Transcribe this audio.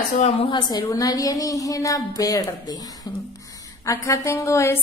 Vamos a hacer una alienígena verde. Acá tengo